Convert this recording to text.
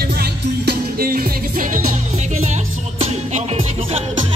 Right. And take it left, take it left. And take it left.